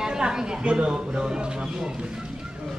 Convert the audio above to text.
Udah.